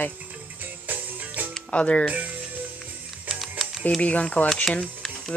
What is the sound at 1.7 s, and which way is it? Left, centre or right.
Speech, centre.